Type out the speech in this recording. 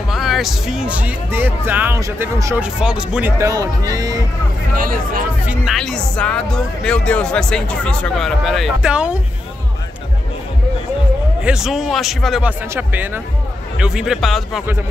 Mars, fim de The Town. Já teve um show de fogos bonitão aqui. Finalizado. Finalizado. Meu Deus, vai ser difícil agora, pera aí. Então, resumo, acho que valeu bastante a pena. Eu vim preparado pra uma coisa muito